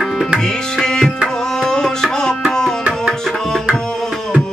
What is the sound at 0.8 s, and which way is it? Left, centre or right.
Music, centre.